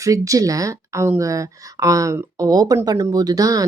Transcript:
ஃப்ரிட்ஜில் அவங்க ஓப்பன் பண்ணும்போது தான்.